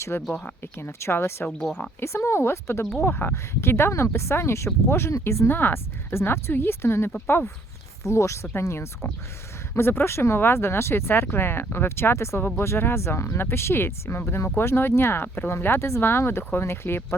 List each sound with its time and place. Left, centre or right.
0.1 s speech: left
0.9 s speech: left
5.5 s speech: left
8.0 s speech: left